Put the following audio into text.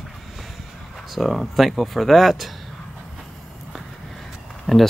So I'm thankful for that. And